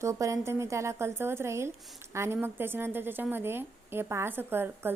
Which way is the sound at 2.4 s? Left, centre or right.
Right.